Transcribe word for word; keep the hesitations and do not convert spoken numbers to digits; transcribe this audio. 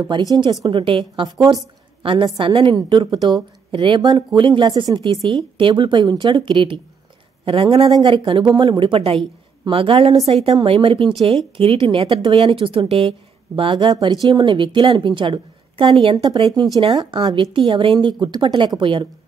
పరిచయం చేసుకుంటుంటే అఫ్కోర్స్ అన్న సన్నని నిట్టూర్పుతో రేబాన్ కూలింగ్ గ్లాసెస్ని తీసి టేబుల్పై ఉంచాడు కిరీటి. రంగనాథం గారి కనుబొమ్మలు ముడిపడ్డాయి. మగాళ్లను సైతం మైమరిపించే కిరీటి నేత్రద్వయాన్ని చూస్తుంటే బాగా పరిచయమున్న వ్యక్తిలా అనిపించాడు. కాని ఎంత ప్రయత్నించినా ఆ వ్యక్తి ఎవరైంది గుర్తుపట్టలేకపోయారు.